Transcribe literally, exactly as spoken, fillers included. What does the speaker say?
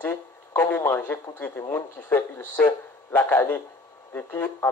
Kòm yon manje pou trete moun ki fè ilsè lakay li depi.